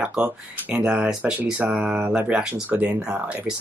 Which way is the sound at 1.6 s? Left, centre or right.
Right.